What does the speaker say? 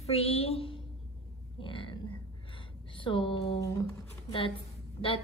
Free. Yan. So, that